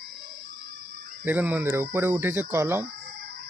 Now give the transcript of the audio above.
দেখুন বন্ধুরা, উপরে উঠেছে কলম।